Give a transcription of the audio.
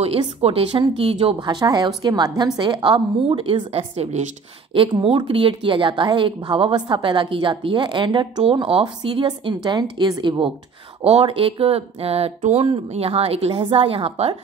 इस कोटेशन की जो भाषा है उसके माध्यम से a mood is established, एक मूड क्रिएट किया जाता है, एक भावावस्था पैदा की जाती है, and a tone of serious intent is evoked, और एक टोन यहाँ, एक लहजा यहाँ पर।